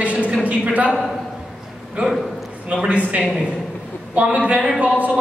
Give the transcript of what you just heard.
Patients can keep it up. Good. Nobody's saying anything. Pomegranate also.